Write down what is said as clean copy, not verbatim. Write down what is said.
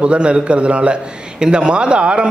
புதன் இருக்கிறதுனால இந்த மாத ஆரம்ப.